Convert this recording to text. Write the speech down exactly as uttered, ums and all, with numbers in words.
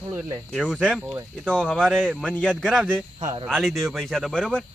થોડું એટલે. એવું છે એમ? હોવે. એ તો હવારે મન યાદ કરાવજે. હા. આલી દેવ પૈસા તો બરોબર.